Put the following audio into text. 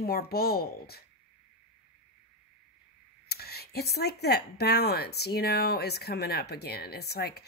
More bold. It's like that balance, you know, is coming up again. It's like